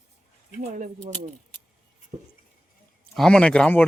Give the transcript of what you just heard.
ஆமாண்ணே, கிராம்பு.